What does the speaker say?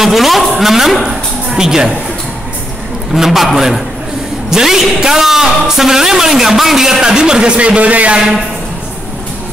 20, 66, 3. 64 boleh lah. Jadi kalau sebenarnya paling gampang lihat tadi mortgage payable-nya yang.